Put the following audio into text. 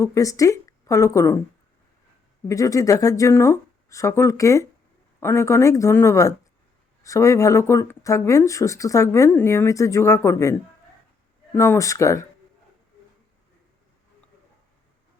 পেজটি ফলো করুন। ভিডিওটি দেখার জন্য সকলকে অনেক অনেক ধন্যবাদ। সবাই ভালো থাকবেন, সুস্থ থাকবেন, নিয়মিত যোগা করবেন। নমস্কার।